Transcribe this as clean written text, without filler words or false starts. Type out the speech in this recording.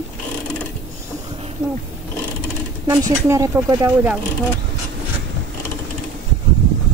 No, nam się w miarę pogoda udała. No.